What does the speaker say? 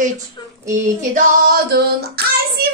3. İyi ki doğdun Aysim.